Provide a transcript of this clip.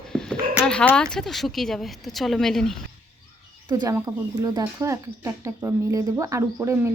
আর হাওয়া আছে তো শুকিয়ে যাবে। তো চলো মেলে নিই। তো জামা কাপড়গুলো দেখো এক একটা একটা করে মেলে দেবো, আর উপরে মেলে।